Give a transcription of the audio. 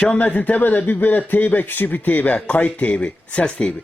Metin Tepe'de bir böyle teybe, küçük bir teybe, kayıt teybi, ses teybi.